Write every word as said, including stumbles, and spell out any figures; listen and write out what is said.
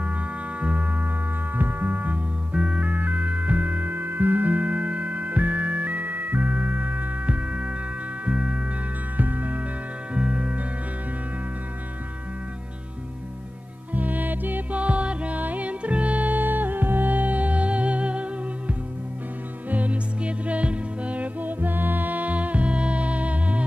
Är det bara en dröm, önskedröm för vår värld?